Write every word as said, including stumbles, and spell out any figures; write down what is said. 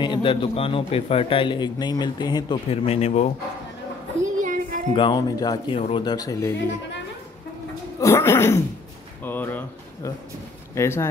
इधर दुकानों पे फर्टाइल एग नहीं मिलते हैं, तो फिर मैंने वो गांव में जाके और उधर से ले लिए। और ऐसा।